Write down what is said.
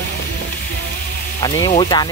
อันนี้โอ้จาน